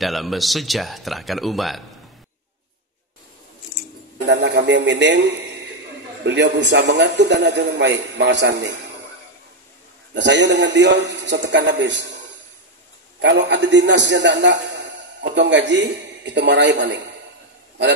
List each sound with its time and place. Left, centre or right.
0.0 s speech: centre
4.3 s a man's voice: right
6.2 s a man's voice: right
10.1 s a man's voice: right
13.2 s a man's voice: right